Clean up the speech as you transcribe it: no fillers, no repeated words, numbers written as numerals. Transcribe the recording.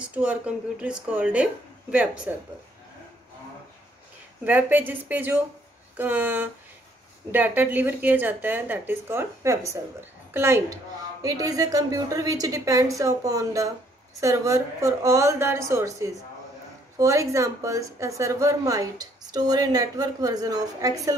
To our computer is called a web server. Web pages पे जो data deliver किया जाता है, that is called web server. Client, it is a computer which depends upon the server for all the resources. For example, a server might store a network version of Excel.